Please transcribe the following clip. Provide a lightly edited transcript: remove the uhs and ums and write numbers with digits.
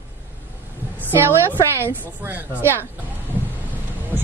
Yeah, we're friends. We're friends. Yeah.